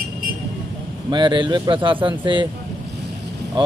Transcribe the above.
मैं रेलवे प्रशासन से।